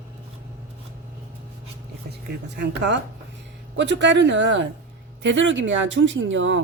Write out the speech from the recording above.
깨끗이 긁어서 한 컵. 고춧가루는 되도록이면 중식용.